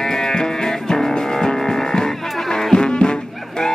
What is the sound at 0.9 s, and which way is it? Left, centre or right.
Music, left.